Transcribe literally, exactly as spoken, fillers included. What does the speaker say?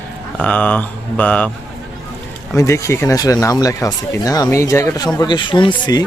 আহ, বা আমি দেখি এখানে আসলে নাম লেখা আছে কিনা। আমি এই জায়গাটা সম্পর্কে শুনছি।